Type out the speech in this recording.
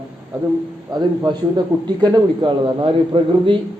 അതും പശുവിന്റെ കുട്ടിക്കന്നെ കുടിക്കാനുള്ളതാണ്. ആ ഒരു പ്രകൃതി.